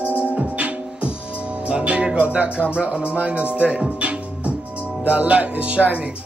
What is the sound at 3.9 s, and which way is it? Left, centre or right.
Music, right.